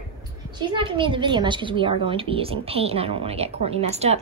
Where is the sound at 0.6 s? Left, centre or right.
Centre.